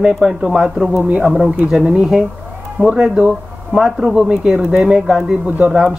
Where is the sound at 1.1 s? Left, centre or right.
Centre.